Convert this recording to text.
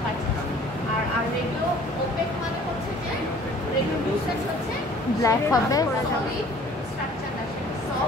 পাচ্ছে না। আর radio opaque মানে হচ্ছে যে রেডিওলুসেন্ট হচ্ছে ব্ল্যাক হবে। সলিড স্ট্রাকচার না, সেটা সফট।